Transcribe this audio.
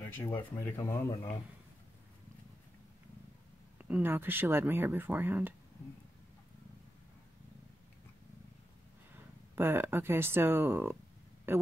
Actually wait for me to come home or no? No, because she led me here beforehand. But, okay, so it